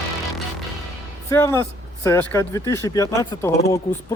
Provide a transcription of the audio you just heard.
Це в нас Цешка 2015 року з